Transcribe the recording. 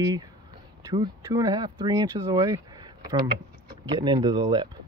2.5, 3 inches away from getting into the lip.